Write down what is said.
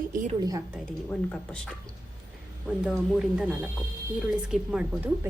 ಈರುಳ್ಳಿ ಹಾಕ್ತಾಯಿದ್ದೀನಿ 1 ಕಪ್ಪಷ್ಟು, ಒಂದು 3ರಿಂದ 4 ಈರುಳ್ಳಿ ಸ್ಕಿಪ್ ಮಾಡ್ಬೋದು.